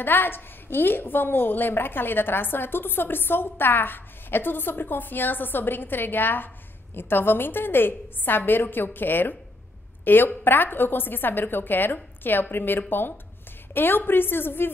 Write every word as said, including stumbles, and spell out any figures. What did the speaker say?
Verdade? E vamos lembrar que a lei da atração é tudo sobre soltar, é tudo sobre confiança, sobre entregar. Então vamos entender, saber o que eu quero, eu, pra eu conseguir saber o que eu quero, que é o primeiro ponto, eu preciso viver.